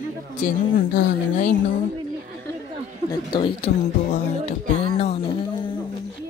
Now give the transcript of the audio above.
Chỉ nó đó là ngay nó là tôi trong bùa đặc biệt nó nữa.